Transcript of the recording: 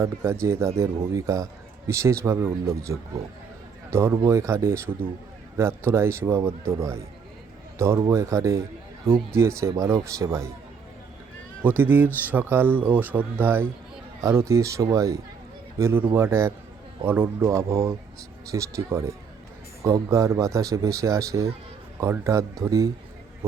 কাজে তাদের ভূমিকা বিশেষভাবে উল্লেখযোগ্য। ধর্ম এখানে শুধু প্রার্থনায় সীমাবদ্ধ নয়, ধর্ম এখানে রূপ দিয়েছে মানব সেবায়। প্রতিদিন সকাল ও সন্ধ্যায় আরতির সময় বেলুড় মঠ এক অনন্য আবহ সৃষ্টি করে। গঙ্গার বাতাসে ভেসে আসে ঘণ্টার ধ্বনি।